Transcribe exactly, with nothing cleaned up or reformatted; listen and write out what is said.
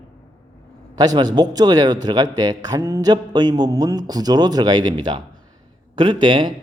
다시 말해서 목적어 자리로 들어갈 때 간접 의문문 구조로 들어가야 됩니다. 그럴 때.